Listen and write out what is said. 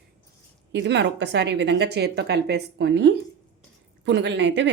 ఇది మరొక్కసారి ఈ విధంగా చేత్తో కలిపేసుకొని పునుగులను అయితే.